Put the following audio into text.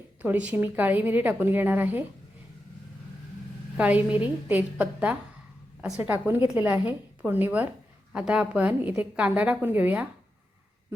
थोडीशी मी काळी मिरी टाकून घेणार आहे. काळी मिरी, तेजपत्ता असं टाकून घेतलेलं आहे फोडणीवर. आता आपण इथे कांदा टाकून घेऊया.